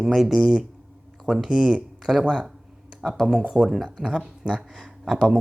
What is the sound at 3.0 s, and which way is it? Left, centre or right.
Speech, centre.